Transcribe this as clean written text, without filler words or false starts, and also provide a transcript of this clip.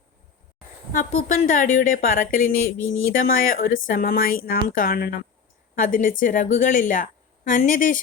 അപ്പൂപ്പൻ താടിയുടെ പറക്കലിനെ വിനീതമായ ഒരു ശ്രമമായി നാം കാണണം. അതിന് ചിറകുകളില്ല. അന്യദേശ.